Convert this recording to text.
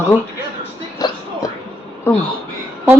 Ako. Oh.